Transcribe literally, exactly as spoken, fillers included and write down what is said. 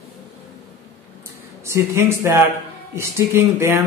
She thinks that sticking them.